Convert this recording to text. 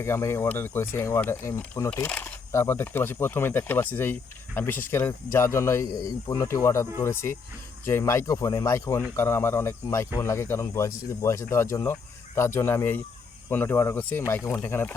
থেকে আমি অর্ডার করেছি এই পণ্যটি। তারপর দেখতে পাচ্ছি, প্রথমেই দেখতে পাচ্ছি যে আমি বিশেষ করে যার জন্য এই পণ্যটি অর্ডার করেছি যে মাইক্রোফোন, এই মাইক্রোফোন, কারণ আমার অনেক মাইক্রোফোন লাগে, কারণ ভয়েস দেওয়ার জন্য, তার জন্য আমি এই পণ্যটি অর্ডার করছি। মাইক্রোফোনটা এখানে।